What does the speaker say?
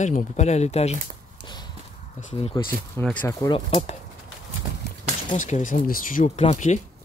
Mais on peut pas aller à l'étage. Là, ça donne quoi ici? On a accès à quoi là? Hop. Je pense qu'il y avait des studios plein pied.